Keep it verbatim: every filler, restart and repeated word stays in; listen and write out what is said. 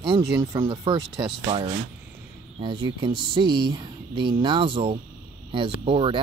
Engine from the first test firing. As you can see, the nozzle has bored